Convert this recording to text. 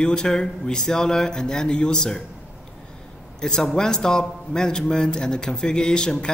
Distributor, reseller, and end user. It's a one-stop management and configuration